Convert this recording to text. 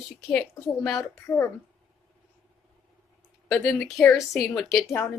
You can't comb out a perm. But then the kerosene would get down.